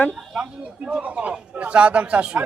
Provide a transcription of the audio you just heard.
চা দাম 400।